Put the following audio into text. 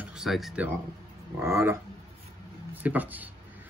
Tout ça, etc. Voilà. C'est parti.